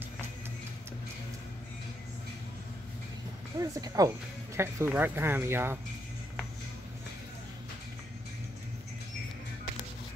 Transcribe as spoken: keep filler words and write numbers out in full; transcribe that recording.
Where's the cat? Oh, cat food right behind me, y'all.